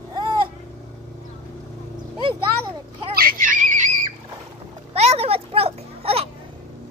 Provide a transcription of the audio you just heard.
These goggles are terrible. My other one's broke. Okay.